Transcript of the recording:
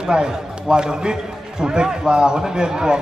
Này ngoài đường bít, chủ tịch và huấn luyện viên của.